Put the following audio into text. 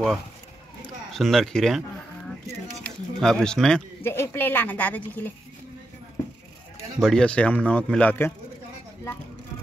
वाह, सुंदर खीरे हैं। कितनी अच्छी खीर। अब इसमें एक प्लेट लाना दादाजी के लिए। बढ़िया से हम नमक मिला के।